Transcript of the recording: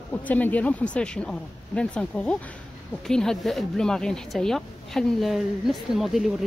والثمن ديالهم 25 اورو، 25 اورو. وكاين هاد ال bleu marine حتى هي بحال نفس الموديل اللي.